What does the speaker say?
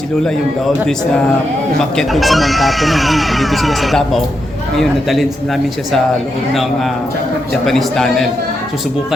Si Lola yung the oldest na umakyat doon sa Mount Apo, no? Ngayon, dito sila sa Davao. Ngayon, nadalhin namin siya sa loob ng Japanese tunnel. Susubukan.